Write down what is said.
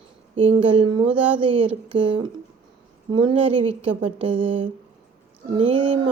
எங்கள் மூதாதையருக்கு முன்னறிவிக்கப்பட்டது.